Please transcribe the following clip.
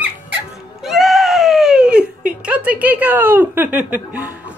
Yay! Got to giggle!